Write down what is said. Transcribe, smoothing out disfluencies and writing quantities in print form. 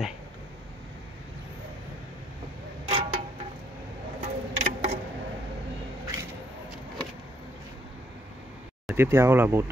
Tiếp theo là một.